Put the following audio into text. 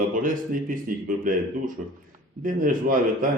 Божественні пісні, які укріпляють душу, дивне жваві.